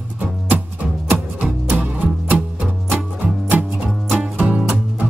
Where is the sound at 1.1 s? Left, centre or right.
Right.